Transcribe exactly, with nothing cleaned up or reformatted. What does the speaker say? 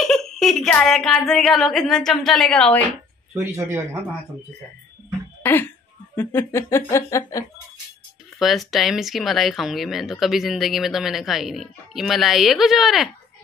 क्या है, कहाँ से निकालो, इसमें चमचा लेकर आओ। छोटी छोटी वाली, हाँ हाँ चमचे से। फर्स्ट टाइम इसकी मलाई खाऊंगी मैं तो, कभी ज़िंदगी में तो मैंने खाई नहीं। ये मलाई है कुछ और है?